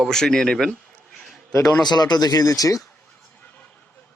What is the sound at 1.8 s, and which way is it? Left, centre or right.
Speech, left.